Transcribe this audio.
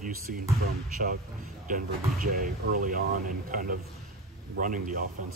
You seen from Chuck, Denver, BJ early on and kind of running the offense?